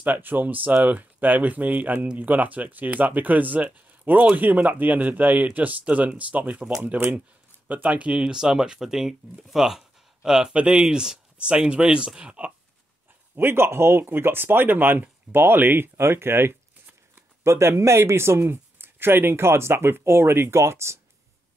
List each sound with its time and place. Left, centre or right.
0.0 s speech: right
8.2 s speech: centre
13.4 s speech: right